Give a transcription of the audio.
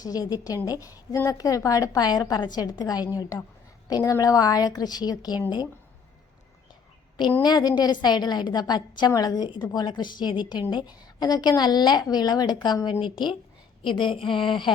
ചെയ്തിട്ടുണ്ട്. ഇതിന്നൊക്കെ ഒരുപാട് പയർ പറിച്ചെടുത്ത് കഴിഞ്ഞു കേട്ടോ. പിന്നെ നമ്മളെ വാഴ കൃഷിയൊക്കെ ഉണ്ട്. പിന്നെ അതിന്റെ ഒരു സൈഡിലായിട്ട് ഇതാ പച്ചമുളക് ഇതുപോലെ കൃഷി ചെയ്തിട്ടുണ്ട്. അതൊക്കെ നല്ല വിളവെടുക്കാൻ വേണ്ടിയിട്ട് ഇത്.